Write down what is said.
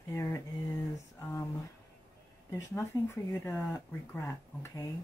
There's nothing for you to regret, okay?